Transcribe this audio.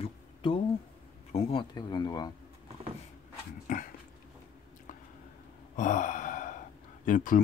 6도? 좋은 것 같아요, 그 정도가. 아, 얘는 불.